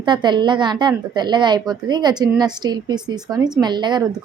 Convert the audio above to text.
ఎంత తెల్లగా అంటే అంత తెల్లగా అయిపోతుంది. ఇక చిన్న స్టీల్ పీస్ తీసుకొని మెల్లగా రుద్దుకో.